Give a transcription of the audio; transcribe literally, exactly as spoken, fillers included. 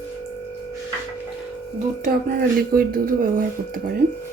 দুধটা আপনারা লিকুইড দুধও ব্যবহার করতে পারেন।